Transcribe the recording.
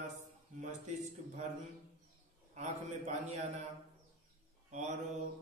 मस्तिष्क भ्रम, आंख में पानी आना और।